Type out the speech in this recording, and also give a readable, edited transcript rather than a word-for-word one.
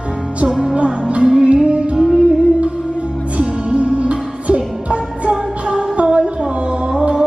縱難如願，此情不再盼奈何。